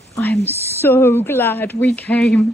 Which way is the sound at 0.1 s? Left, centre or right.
Centre.